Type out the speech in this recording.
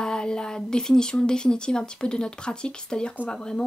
La définition définitive un petit peu de notre pratique, c'est-à-dire qu'on va vraiment